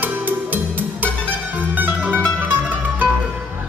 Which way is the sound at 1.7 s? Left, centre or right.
Right.